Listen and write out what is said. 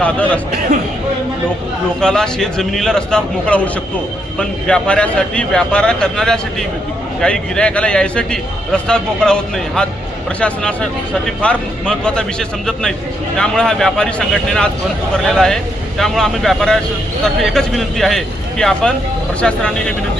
साधं रस्ता लोकाला शेत जमिनीला रस्ता मोकळा होऊ शकतो, पण व्यापाऱ्यासाठी, व्यापार करणाऱ्यासाठी, काही गिऱ्हाईकाला यायसाठी रस्ता मोकळा होत नाही. हा प्रशासनासाठी फार महत्त्वाचा विषय समजत नाही. त्यामुळे हा व्यापारी संघटनेनं आज बंद पुकारलेला आहे. त्यामुळे आम्ही व्यापाऱ्यातर्फे एकच विनंती आहे की आपण प्रशासनाने हे विनंती.